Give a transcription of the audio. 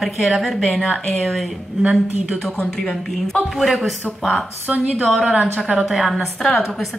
Perché la verbena è un antidoto contro i vampiri. Oppure questo qua, Sogni d'oro, arancia, carota e ananas. Tra l'altro questa